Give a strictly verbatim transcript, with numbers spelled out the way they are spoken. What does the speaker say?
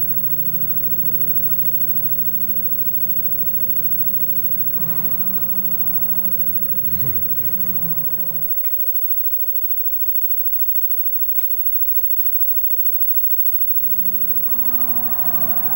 Mm-mm.